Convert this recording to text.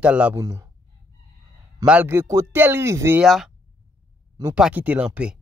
La pou nou. Malgre kote l rive a, nou pa kite l anpè.